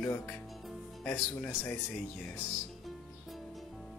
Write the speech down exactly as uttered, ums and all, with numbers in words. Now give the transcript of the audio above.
Look, as soon as I say yes.